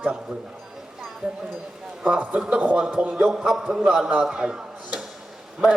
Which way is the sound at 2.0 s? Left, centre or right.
Right.